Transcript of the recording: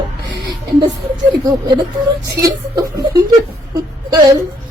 എന്റെ സർജറിക്കും എന്റെ തുടർ ചികിത്സക്കും.